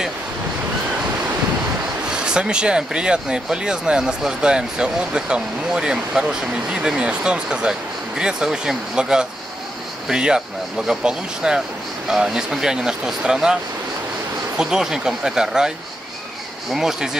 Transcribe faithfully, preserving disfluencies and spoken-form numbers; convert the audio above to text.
Совмещаем приятное и полезное, наслаждаемся отдыхом, морем, хорошими видами. Что вам сказать? Греция очень благоприятная, благополучная, несмотря ни на что страна. Художникам это рай. Вы можете здесь